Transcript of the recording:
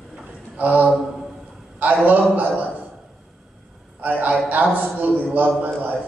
I love my life. I absolutely love my life.